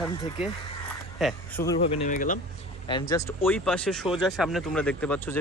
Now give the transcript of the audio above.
এখান থেকে হ্যাঁ সুন্দরভাবে নেমে গেলাম। অ্যান্ড জাস্ট ওই পাশে সোজা সামনে তোমরা দেখতে পাচ্ছ যে